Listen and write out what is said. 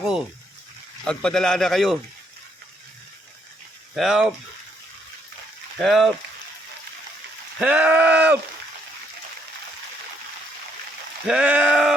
Ako. Agpadala na kayo. Help! Help! Help! Help!